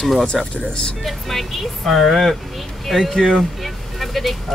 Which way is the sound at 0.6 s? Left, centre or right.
Centre.